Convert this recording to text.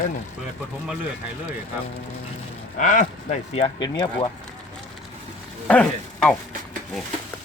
เปิดปฐมมาเลือกให้เลยครับ อ่ะได้เสียเป็นเมียผัว โอเค เอ้า นี่